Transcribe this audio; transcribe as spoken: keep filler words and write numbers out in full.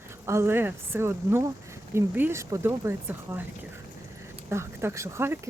Але все одно їм більш подобається Харків. Так, так що Харків.